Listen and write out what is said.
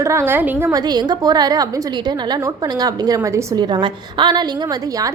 சொல்கிறாங்க, லிங்கம் வந்து எங்கே போகிறாரு அப்படின்னு சொல்லிட்டு நல்லா நோட் பண்ணுங்க அப்படிங்கிற மாதிரி சொல்லிடுறாங்க. ஆனால் லிங்கம் வந்து யார்